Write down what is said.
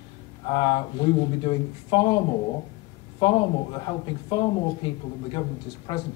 We will be doing far more, helping far more people than the government is presently.